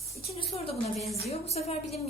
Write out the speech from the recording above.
İkinci soru da buna benziyor. Bu sefer bilinmeyen